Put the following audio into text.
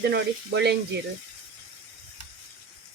ಇದು ನೋಡಿ ಬೊಳೆಂಜೀರು.